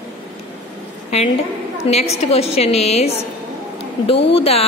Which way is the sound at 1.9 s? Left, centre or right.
Left.